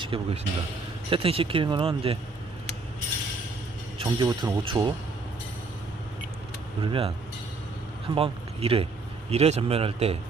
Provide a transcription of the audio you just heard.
시켜보겠습니다. 세팅 시키는 거는 이제 정지 버튼 5초 누르면 한번 1회 전면할 때.